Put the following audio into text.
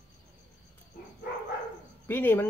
ปี๋นี้มัน